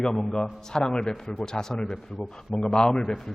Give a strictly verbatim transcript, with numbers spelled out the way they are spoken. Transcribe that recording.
뭔가 사랑을 베풀고 자선을 베풀고 뭔가 마음을 베풀고.